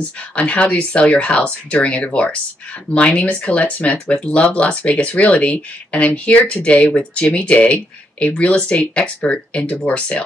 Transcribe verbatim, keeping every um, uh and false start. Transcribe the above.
On how to sell your house during a divorce. My name is Colette Smith with Love Las Vegas Realty, and I'm here today with Jimmy Dague, a real estate expert in divorce sales.